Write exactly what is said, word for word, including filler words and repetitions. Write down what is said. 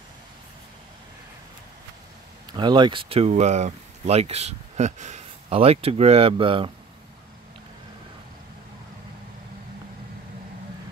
I likes to, uh, likes, I like to grab, uh,